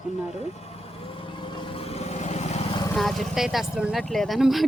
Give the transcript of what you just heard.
ఉన్నారు. నా జుట్టు అయితే అసలు ఉండట్లేదు అనమాట.